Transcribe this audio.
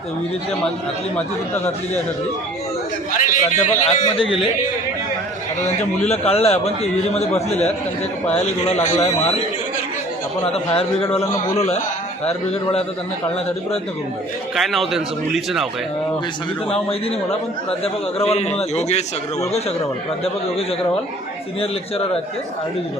त्या विहिरीतल्या आतली मातीसुद्धा घातलेली आहे सगळी. प्राध्यापक आतमध्ये गेले. आता त्यांच्या मुलीला काढलं आहे आपण. ते विहिरीमध्ये बसलेले आहेत. त्यांच्या एका पायाला थोडा लागला आहे मार. आपण आता फायर ब्रिगेडवाल्यांना बोलवलं आहे. फायर ब्रिगेडवाले आता त्यांना काढण्यासाठी प्रयत्न करून राहिले. काय नाव त्यांचं? मुलीचं नाव काय? मुलीचं नाव माहिती नाही मला, पण प्राध्यापक अग्रवाल म्हणून आहेत ते. योगेश अग्रवाल. योगेश अग्रवाल, प्राध्यापक योगेश अग्रवाल, सिनियर लेक्चरर आहेत ते RD.